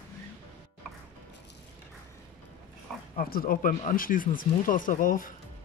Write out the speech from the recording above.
Achtet auch beim Anschließen des Motors darauf,